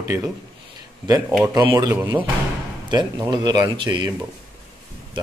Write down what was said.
ചെയ്തു. Then auto മോഡിൽ വന്നു. Then നമ്മളിത് റൺ ചെയ്യുമ്പോൾ.